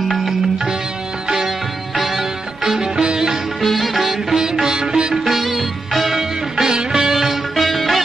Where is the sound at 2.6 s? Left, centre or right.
Centre.